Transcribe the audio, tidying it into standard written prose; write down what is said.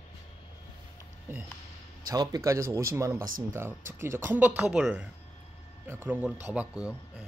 예, 작업비까지 해서 50만원 받습니다. 특히 이제 컨버터블 그런 거는 더 받고요.